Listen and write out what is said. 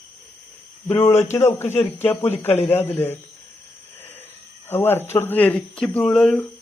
ബ്രൂണോയ്ക്ക് നമുക്ക് ശരിക്കും ആ പുലിക്കളിയിലെ അതില് അത് വരച്ചു കൊടുത്ത് ശരിക്കും ബ്രൂണോ.